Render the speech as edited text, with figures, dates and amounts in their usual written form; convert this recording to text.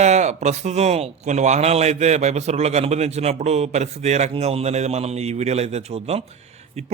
ప్రస్తుతం కొన్ని వాహనాలను అయితే బైపాస్ రోడ్లోకి అనుమతించినప్పుడు పరిస్థితి ఏ రకంగా ఉందనేది మనం ఈ వీడియోలో అయితే చూద్దాం. ఇప్పుడు.